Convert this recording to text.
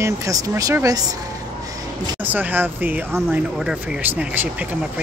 And customer service. You also have the online order for your snacks. You pick them up right.